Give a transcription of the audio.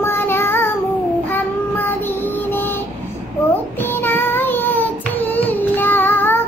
മുഹമ്മദീനെ ഓത്തിനായ ചില്ല.